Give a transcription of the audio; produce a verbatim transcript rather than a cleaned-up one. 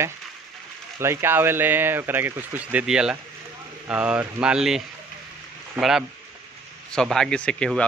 लड़का आवेले, ओकरा के कुछ कुछ दे दियाला। और मान ली बड़ा सौभाग्य से केहू।